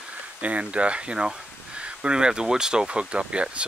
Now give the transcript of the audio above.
And you know, we don't even have the wood stove hooked up yet.